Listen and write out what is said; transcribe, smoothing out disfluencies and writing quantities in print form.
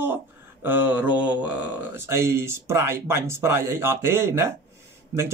រស្អី spray បាញ់ spray អីអត់ទេណា។ នឹង។